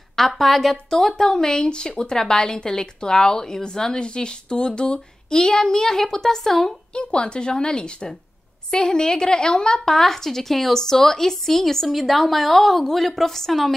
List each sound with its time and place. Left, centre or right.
0.4 s a woman's voice: centre
0.8 s a woman's voice: centre
1.6 s a woman's voice: left; by 6.7 s centre
7.0 s speech: left
9.8 s a woman's voice: centre